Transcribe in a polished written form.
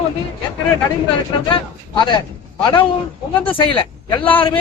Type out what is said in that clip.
வந்து ஏற்கனவே நடைமுறை இருக்கிறவங்க அதை மனம் உகந்து செய்யல. எல்லாருமே.